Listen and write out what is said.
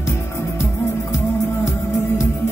Come on, call my name.